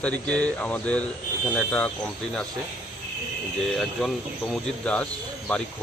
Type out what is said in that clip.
তারিখে আমাদের এখানে একটা কমপ্লেন আসে যে একজন তমোজিৎ দাস, বাড়ি।